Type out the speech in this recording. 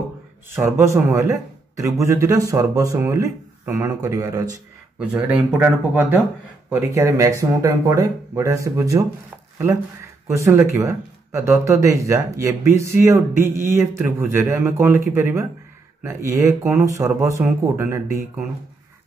ସର୍ବସମ ହେଲେ ତ୍ରିଭୁଜ ଦୁଇଟା ସର୍ବସମ ବୋଲି ପ୍ରମାଣ କରିବାର ଅଛି। ବୁଝ, ଏଇଟା ଇମ୍ପୋର୍ଟାଣ୍ଟ ଉପପାଦ୍ୟ, ପରୀକ୍ଷାରେ ମ୍ୟାକ୍ସିମମ୍ ଟାଇମ୍ ପଡ଼େ, ବଢ଼ିଆ ସେ ବୁଝ। ହେଲା, କ୍ୱେଶ୍ଚନ୍ ଲେଖିବା ବା ଦତ୍ତ ଦେଇଛି ଯା ABC ଆଉ DEF ତ୍ରିଭୁଜରେ ଆମେ କ'ଣ ଲେଖିପାରିବା ନା ଏ କୋଣ ସର୍ବସମ କୋଉଟା ନା ଡି କୋଣ।